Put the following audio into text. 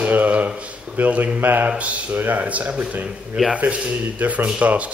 Building maps, yeah, it's everything. We have 50 different tasks.